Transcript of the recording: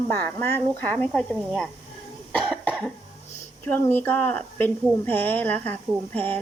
บากมากลูกค้าไม่ค่อยจะมีอ่ะ ช่วงนี้ก็เป็นภูมิแพ้แล้วค่ะ ภูมิแพ้